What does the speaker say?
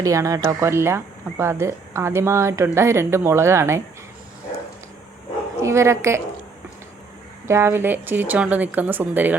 ചെടിയാണ് കേട്ടോ കൊല്ല. അപ്പോൾ അത് ആദ്യമായിട്ടുണ്ടായ രണ്ട് മുളകാണേ. ഇവരൊക്കെ രാവിലെ ചിരിച്ചുകൊണ്ട് നിൽക്കുന്ന സുന്ദരികൾ.